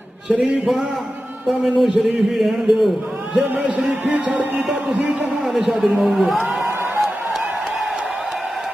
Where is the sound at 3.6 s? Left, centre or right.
Centre.